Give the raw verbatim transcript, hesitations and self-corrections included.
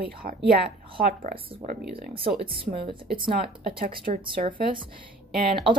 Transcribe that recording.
Wait, hot, yeah, hot press is what I'm using. So it's smooth. It's not a textured surface. And I'll